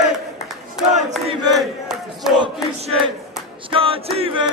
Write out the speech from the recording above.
Sky TV, it's fucking shit. Sky TV.